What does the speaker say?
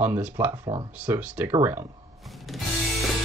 On this platform, so stick around.